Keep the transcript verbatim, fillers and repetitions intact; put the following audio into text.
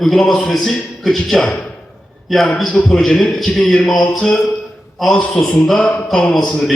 Uygulama süresi kırk iki ay. Yani biz bu projenin iki bin yirmi altı Ağustos'unda tamamlamasını bekliyoruz.